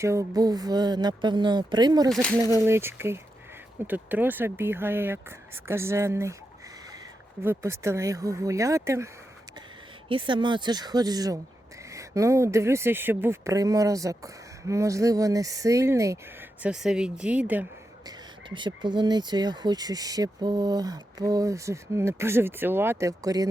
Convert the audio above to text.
Що був, напевно, приморозок невеличкий. Ну, тут Троша бігає, як скажений. Випустила його гуляти. І сама оце ж ходжу. Ну, дивлюся, що був приморозок. Можливо, не сильний, це все відійде. Тому що полуницю я хочу ще не поживцювати, вкорінити.